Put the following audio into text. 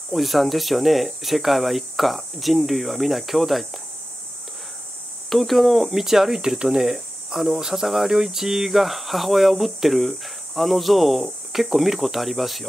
おじさんですよね。世界は一家、人類は皆兄弟。東京の道歩いてるとね、笹川良一が母親をぶってるあの像を結構見ることありますよ。